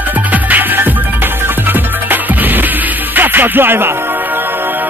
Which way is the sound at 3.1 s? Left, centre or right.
Right.